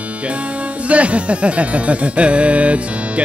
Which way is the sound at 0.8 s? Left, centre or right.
Right.